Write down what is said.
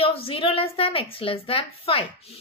Of 0 less than x less than 5.